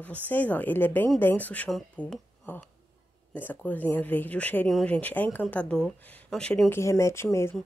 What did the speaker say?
Vocês, ó, ele é bem denso o shampoo, ó, nessa corzinha verde. O cheirinho, gente, é encantador. É um cheirinho que remete mesmo.